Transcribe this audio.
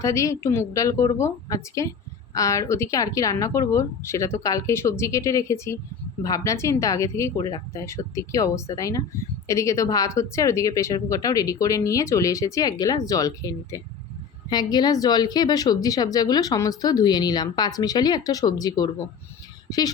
দিয়ে একটু মুগ ডাল করব আজকে। আর ওদিকে আর কি রান্না করব সেটা তো কালকেই সবজি কেটে রেখেছি, ভাবনা চিন্তা আগে থেকেই করে রাখতে হয়, সত্যি কী অবস্থা তাই না? এদিকে তো ভাত হচ্ছে, আর ওদিকে প্রেশার কুকারটাও রেডি করে নিয়ে চলে এসেছি এক গ্লাস জল খেয়ে নিতে। এক গ্লাস জল খেয়ে এবার সবজি সবজাগুলো সমস্ত ধুয়ে নিলাম। পাঁচমিশালি একটা সবজি করব। সেই।